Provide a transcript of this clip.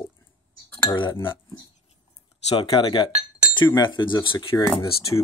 Or that nut. So I've kind of got two methods of securing this tube.